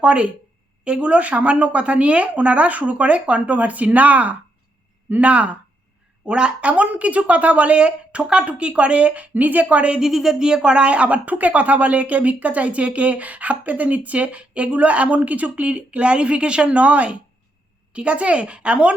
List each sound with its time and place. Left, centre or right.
0.0 s speech: right
10.0 s a woman's voice: centre
10.3 s speech: centre